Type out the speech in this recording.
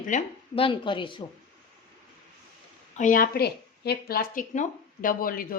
Flame બંધ કરીશું. અહીંયા આપણે એક પ્લાસ્ટિકનો ડબ્બો લીધો.